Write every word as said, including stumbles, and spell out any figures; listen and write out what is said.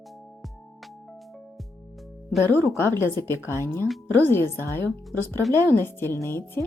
Беру рукав для запікання, розрізаю, розправляю на стільниці.